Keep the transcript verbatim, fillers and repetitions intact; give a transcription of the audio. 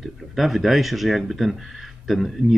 Prawda? Wydaje się, że jakby ten, ten